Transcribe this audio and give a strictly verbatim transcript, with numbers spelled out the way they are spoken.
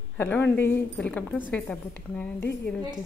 Hello అండి, welcome to Shweta boutique అండి. ఈరోజు.